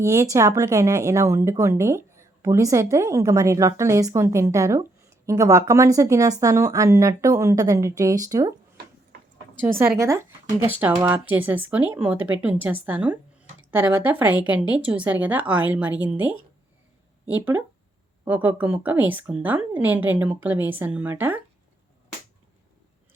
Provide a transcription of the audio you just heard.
ఏ చేపలకైనా ఇలా వండుకోండి. పులుసు అయితే ఇంకా మరి లొట్టలు వేసుకొని తింటారు. ఇంకా ఒక్క మనిషి తినేస్తాను అన్నట్టు ఉంటుందండి టేస్ట్. చూసారు కదా, ఇంకా స్టవ్ ఆఫ్ చేసేసుకొని మూత పెట్టి ఉంచేస్తాను. తర్వాత ఫ్రైకండి. చూసారు కదా, ఆయిల్ మరిగింది. ఇప్పుడు ఒక్కొక్క ముక్క వేసుకుందాం. నేను 2 ముక్కలు వేసాను అనమాట.